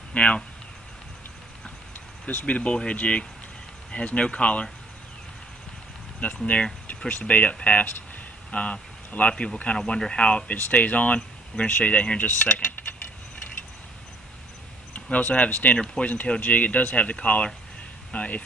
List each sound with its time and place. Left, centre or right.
0.1 s speech: left
2.2 s speech: left
6.2 s speech: left
15.0 s speech: left